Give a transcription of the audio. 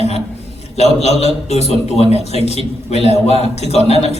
ฮะ แล้วโดยส่วนตัวเนี่ยเคยคิดไว้แล้วว่า คือก่อนหน้านั้น